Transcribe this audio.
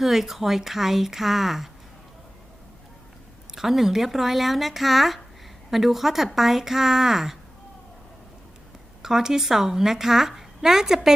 ยคอยใครค่ะ ข้อ 1 เรียบร้อยแล้วนะคะ มาดูข้อถัดไปค่ะ ข้อที่ 2 นะคะ น่าจะเป็น